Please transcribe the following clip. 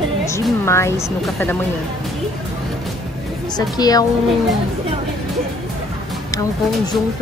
Demais no café da manhã. Isso aqui é um conjunto.